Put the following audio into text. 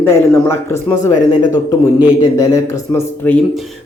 എന്തായാലും നമ്മൾ ആ ക്രിസ്മസ് വരുന്നതിന്റെ തൊട്ട് മുന്നേയായിട്ട് എന്തായാലും ക്രിസ്മസ് ട്രീയും